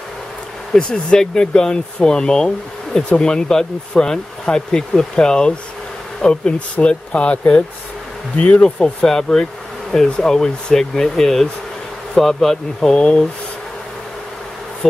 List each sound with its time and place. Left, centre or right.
0.7 s speech: centre
12.9 s speech: left